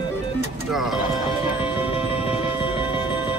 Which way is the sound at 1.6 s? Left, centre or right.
Centre.